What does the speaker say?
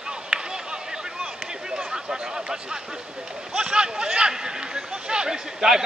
Dive.